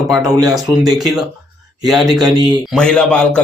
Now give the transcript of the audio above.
पाठवले असून देखील या ठिकाणी महिला बाल.